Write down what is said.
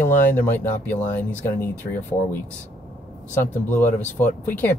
A line, there might not be a line. He's going to need 3 or 4 weeks. Something blew out of his foot. If we can't